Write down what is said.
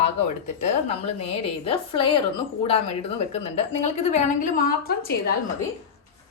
ഭാഗം എടുത്തിട്ട് നമ്മൾ നേരെ ഇത് ഫ്ലെയർ ഒന്ന് കൂടാൻ വേണ്ടിയിട്ടൊന്ന് വെക്കുന്നുണ്ട്. നിങ്ങൾക്കിത് വേണമെങ്കിൽ മാത്രം ചെയ്താൽ മതി.